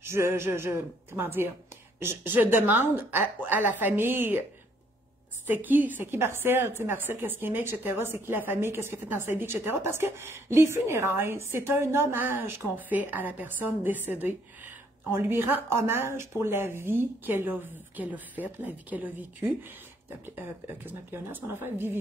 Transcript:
Comment dire, je demande à la famille, c'est qui Marcel, tu sais, Marcel, qu'est-ce qu'il aimait, etc., c'est qui la famille, qu'est-ce qu'il a fait dans sa vie, etc. Parce que les funérailles, c'est un hommage qu'on fait à la personne décédée. On lui rend hommage pour la vie qu'elle a faite, la vie qu'elle a vécue. Quasiment pléonasme, mon affaire,